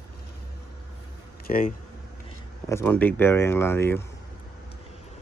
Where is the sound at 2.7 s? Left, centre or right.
Centre.